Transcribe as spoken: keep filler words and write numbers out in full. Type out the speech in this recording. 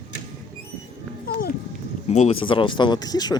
Але вулиця зараз стала тихішою.